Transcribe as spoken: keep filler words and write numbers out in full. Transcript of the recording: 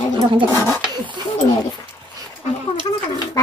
바로 건져주세요. 여기.